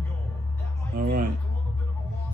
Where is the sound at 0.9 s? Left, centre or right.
Right.